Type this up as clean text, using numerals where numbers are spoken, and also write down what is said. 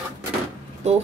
Tuh.